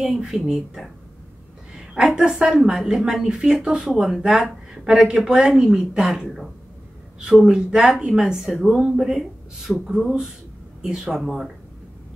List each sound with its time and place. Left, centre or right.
0.0 s speech: centre
2.0 s speech: centre
6.2 s speech: centre
7.2 s speech: centre
11.1 s speech: centre